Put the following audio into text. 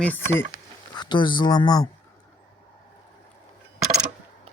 Місці хтось зламав.